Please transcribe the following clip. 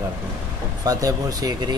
Fatehpur Sikri.